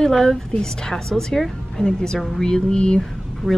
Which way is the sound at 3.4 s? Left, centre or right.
Centre.